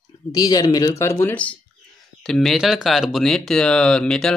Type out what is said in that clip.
These are metal carbonates. तो metal carbonate, metal.